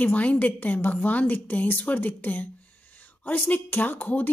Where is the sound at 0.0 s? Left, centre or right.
Left.